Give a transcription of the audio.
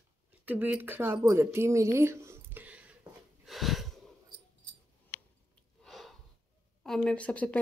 तबीयत ख़राब हो जाती है मेरी। अब मैं सबसे पहले।